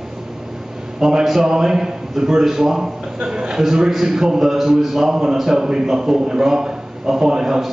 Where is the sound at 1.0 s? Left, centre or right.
Centre.